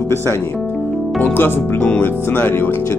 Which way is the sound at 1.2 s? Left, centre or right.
Left.